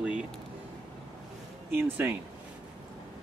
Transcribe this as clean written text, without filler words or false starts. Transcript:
Insane.